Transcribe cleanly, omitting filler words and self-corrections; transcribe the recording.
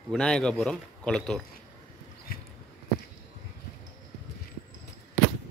Vinayagapuram, Kolathur.